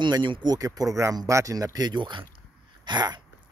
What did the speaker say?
Ŋa ɲiŋ kuwo ke programme baa ti n na page kaŋ. Haa.